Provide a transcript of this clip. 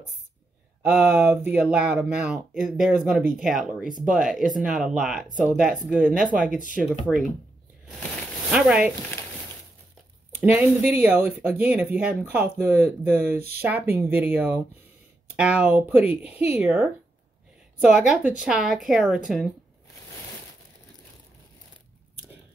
Of the allowed amount, there's going to be calories, but it's not a lot. So that's good. And that's why I get sugar free. All right. Now in the video, if you hadn't caught the shopping video, I'll put it here. So I got the Chai Keratin.